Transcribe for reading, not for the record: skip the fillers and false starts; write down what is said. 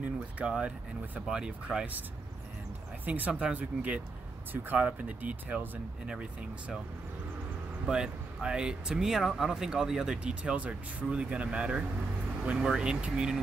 With God and with the body of Christ. And I think sometimes we can get too caught up in the details and everything. So, but to me, I don't think all the other details are truly going to matter when we're in communion.